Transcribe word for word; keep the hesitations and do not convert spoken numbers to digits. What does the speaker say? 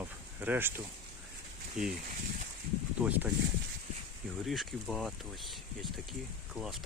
Решту і вдосталь і горішків багато, ось є такі кластери.